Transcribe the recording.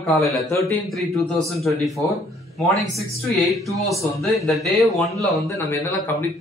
காலையில 13/3/2024 morning 6 to 8 2 hours வந்து இந்த டே 1ல வந்து நம்ம என்னெல்லாம் கம்ப்ளீட்.